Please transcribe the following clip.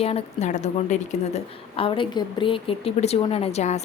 നടന്നുകൊണ്ടിരിക്കുന്നത്. അവിടെ ഗബ്രിയെ കെട്ടിപ്പിടിച്ചുകൊണ്ടാണ്.